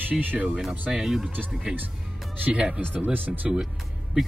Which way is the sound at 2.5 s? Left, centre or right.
Right.